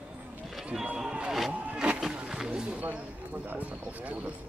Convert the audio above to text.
Stehen da einfach vor. Und da ist dann oft so, dass